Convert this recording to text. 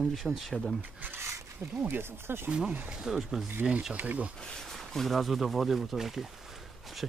77. Długie są, strasznie. No, to już bez zdjęcia tego od razu do wody, bo to takie.